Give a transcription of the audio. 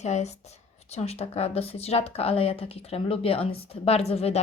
Jest wciąż taka dosyć rzadka, ale ja taki krem lubię. On jest bardzo wydajny.